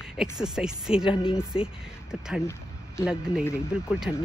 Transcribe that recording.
Exercise से, running से, तो ठंड लग नहीं रही, बिल्कुल ठंड।